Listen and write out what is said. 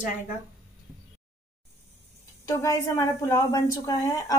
जाएगा। तो गाइस हमारा पुलाव बन चुका है। अब।